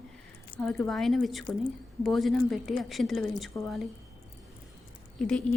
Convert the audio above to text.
ఆమెకి వాయనం ఇచ్చుకొని భోజనం పెట్టి అక్షింతలు వేయించుకోవాలి. ఇది ఈ.